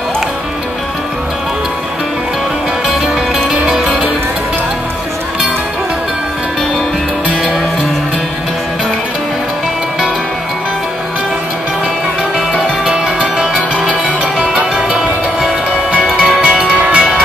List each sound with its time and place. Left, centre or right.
12.4 s music: centre
16.2 s music: right